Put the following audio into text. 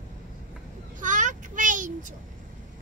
Park Ranger.